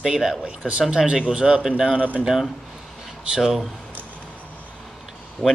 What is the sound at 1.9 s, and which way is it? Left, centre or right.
Speech, right.